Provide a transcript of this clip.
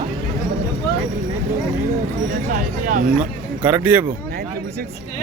Correct చెప్పు. 9666.